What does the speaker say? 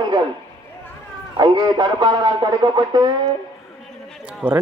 அங்கே தடுப்பாளரால் தடுக்கப்பட்டு. ஒரு.